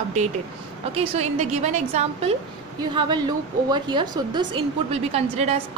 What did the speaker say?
Updated. Okay, so in the given example you have a loop over here. So this input will be considered as